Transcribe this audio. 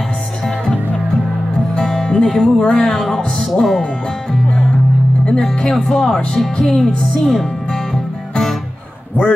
And they can move around all slow. And they're camouflaged, so you can't even see them. Where